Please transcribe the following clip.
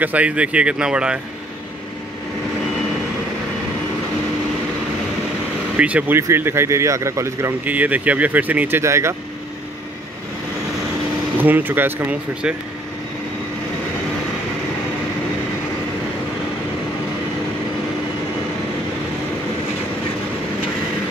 का साइज़ देखिए कितना बड़ा है। पीछे पूरी फील्ड दिखाई दे रही है आगरा कॉलेज ग्राउंड की। ये देखिए अब ये फिर से नीचे जाएगा, घूम चुका है इसका मुंह फिर से।